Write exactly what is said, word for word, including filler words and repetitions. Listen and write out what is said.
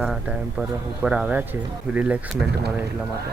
Time પર ઉપર આવ્યા છે, રિલેક્સમેન્ટ મળે એટલા માટે.